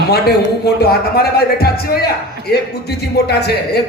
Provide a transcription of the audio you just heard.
માટે હું મોટો. આ તમારે ભાઈ બેઠા જ છે અહીંયા, એક બુદ્ધિથી મોટા છે, એક.